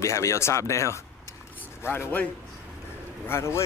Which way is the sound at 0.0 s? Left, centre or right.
Left.